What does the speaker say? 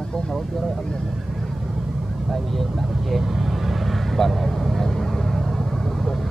គោ100% អត់មានតែយើងដាក់ចេបាទ។